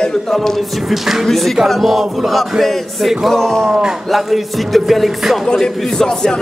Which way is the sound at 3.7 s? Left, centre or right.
Centre.